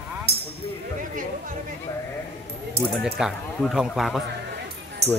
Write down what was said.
ดูบรรยากาศดูท้องฟ้าก็ สวย